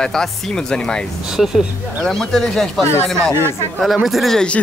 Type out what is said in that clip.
Ela tá acima dos animais. Ela é muito inteligente pra ser um animal. Isso. Ela é muito inteligente.